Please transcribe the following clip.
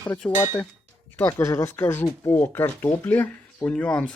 Працювати. Також розкажу по картоплі, по нюансам.